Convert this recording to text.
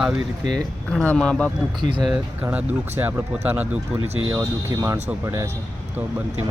આવી રીતે ઘણા મા બાપ દુઃખી છે, ઘણા દુઃખ છે, આપણે પોતાના દુઃખ ભૂલી જઈએ એવા દુઃખી માણસો પડ્યા છે. તો બનતી.